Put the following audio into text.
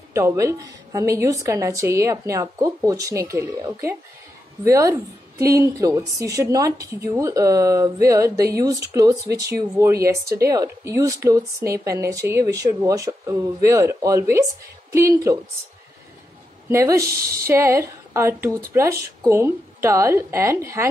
Towel हमें use करना चाहिए अपने आप को पोंछने के लिए। Okay, wear clean clothes. You should not wear the used clothes which you wore yesterday, or used clothes नहीं पहनने चाहिए। We should wear always clean clothes. Never share our toothbrush, comb, towel and